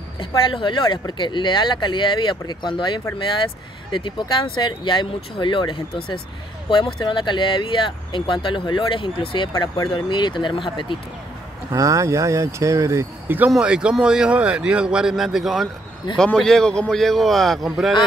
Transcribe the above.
Es para los dolores, porque le da la calidad de vida, porque cuando hay enfermedades de tipo cáncer ya hay muchos dolores, entonces podemos tener una calidad de vida en cuanto a los dolores, inclusive para poder dormir y tener más apetito. Ah, ya, ya, chévere. ¿Y cómo dijo Eduardo Hernández, cómo llego a comprar?